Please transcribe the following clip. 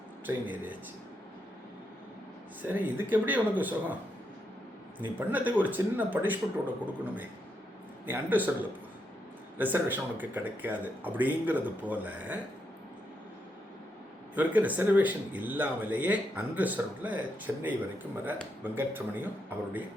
Train ஏறியாச்சு. சரி, இதுக்கு எப்படி உனக்கு சுகம்? நீ பண்ணதுக்கு ஒரு சின்ன பனிஷ்மெண்ட்டோட கொடுக்கணுமே, நீ அன்ரிசர்வ்டில் போ, ரிசர்வேஷன் உனக்கு கிடைக்காது அப்படிங்கிறது போல் இவருக்கு ரிசர்வேஷன் இல்லாமலேயே அன்ரிசர்வ்டில் சென்னை வரைக்கும் வர வெங்கட்ரமணியும் அவருடைய